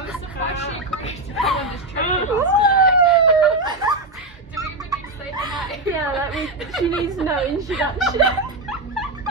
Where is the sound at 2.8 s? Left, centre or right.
Centre.